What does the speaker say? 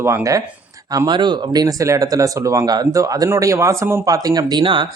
சொல்லுவாங்க, மரு அப்படின்னு சில இடத்துல சொல்லுவாங்க. அதனுடைய வாசமும் பார்த்தீங்க அப்படின்னா